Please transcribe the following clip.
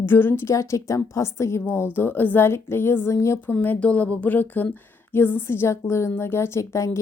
Görüntü gerçekten pasta gibi oldu. Özellikle yazın yapın ve dolaba bırakın. Yazın sıcaklarında gerçekten.